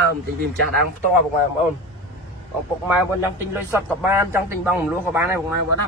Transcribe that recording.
មទិញពីម្ចាស់ដើមផ្ទាល់ពុកម៉ែបងប្អូនបងពុកម៉ែបងចង់ទិញលុយសុទ្ធក៏បានចង់ទិញបង់រំលោះក៏បានដែរពុកម៉ែបងប្អូនណា។